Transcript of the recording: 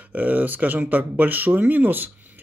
Скажем так, большой минус.